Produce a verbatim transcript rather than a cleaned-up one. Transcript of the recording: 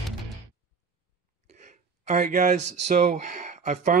All right, guys, so I finally